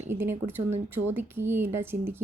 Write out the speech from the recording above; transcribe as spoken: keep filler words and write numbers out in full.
ഇതിനെക്കുറിച്ചൊന്നും ചോദിക്കുകയില്ല, ചിന്തിക്കുകയില്ല.